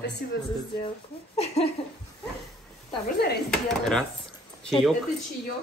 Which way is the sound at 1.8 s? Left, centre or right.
Left.